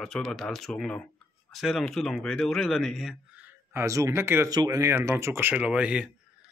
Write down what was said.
Chuan a dal chuang lo mahse lang chu lang ve deuh reuh a nih hi a zoom hlek ila chu enge an dawn chu ka hrelo a hei hi.